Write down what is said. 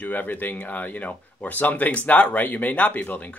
Do everything, or some things not right, you may not be building.